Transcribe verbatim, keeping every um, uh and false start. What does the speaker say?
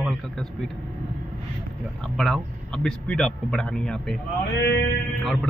हल्का हल्का स्पीड अब बढ़ाओ, अब स्पीड आपको बढ़ानी है यहाँ पे और।